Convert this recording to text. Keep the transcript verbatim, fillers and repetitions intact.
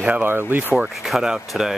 We have our leaf work cut out today.